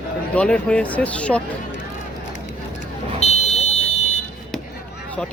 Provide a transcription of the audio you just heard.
দলের হয়ে শেষ শট।